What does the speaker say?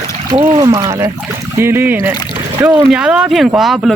ဟိုးမှာလဲရေလေးနဲ့တို့များသောအားဖြင့်ကွာဘယ်လို